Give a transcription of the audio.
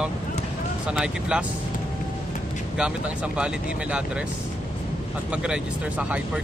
Sa Nike Plus gamit ang isang valid email address at mag-register sa Hyper.